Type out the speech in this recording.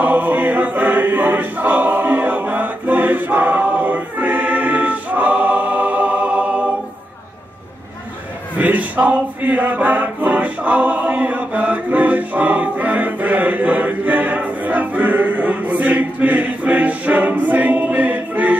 Auf, ihr Bergleut, auf, ihr Bergleut, auf, frisch auf. Frisch auf, ihr Bergleut, auf, ihr Bergleut, auf, ihr Bergleut, jetzt erfüllt. Und singt mit frischem, singt mit frischem.